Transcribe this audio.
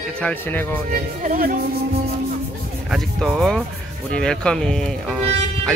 잘 지내고, 예. 아직도 우리 웰컴이.